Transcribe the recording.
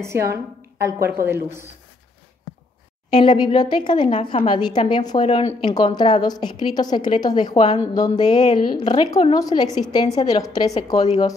Al cuerpo de luz. En la biblioteca de Nag Hammadi también fueron encontrados escritos secretos de Juan donde él reconoce la existencia de los 13 códigos.